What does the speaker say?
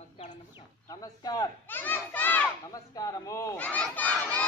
నమస్కారం. నమస్కారం. నమస్కారము.